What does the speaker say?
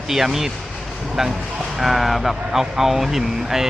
เจียมีด ดัง แบบเอาหินไอ